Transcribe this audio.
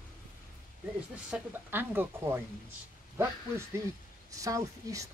There is this set of angle quoins. That was the southeast